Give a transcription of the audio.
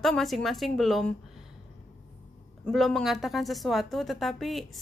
Atau masing-masing belum belum mengatakan sesuatu, tetapi